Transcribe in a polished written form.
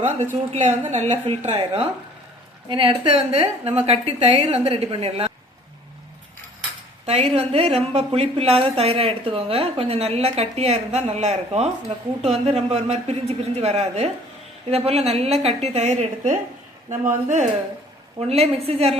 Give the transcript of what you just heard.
அந்த சூட்டில் வந்து நல்லா ஃபில்டர் ஆயிரும். இனி அடுத்து வந்து நம்ம கட்டி தயிர் வந்து ரெடி பண்ணிடலாம். தயிர் வந்து ரொம்ப புளிப்பில்லாத தயிராக எடுத்துக்கோங்க. கொஞ்சம் நல்லா கட்டியாக இருந்தால் நல்லா இருக்கும். இந்த கூட்டு வந்து ரொம்ப ஒரு மாதிரி பிரிஞ்சு பிரிஞ்சு வராது. இதை போல் நல்லா கட்டி தயிர் எடுத்து நம்ம வந்து ஒன்லே மிக்சி ஜாரில்.